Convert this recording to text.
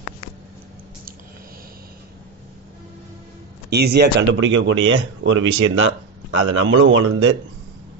ஈஸியாக கண்டுபிடிக்கக்கூடிய ஒரு விஷயந்தான். அதை நம்மளும் உணர்ந்து.